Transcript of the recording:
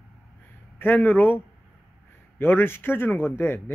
팬으로 열을 식혀주는 건데,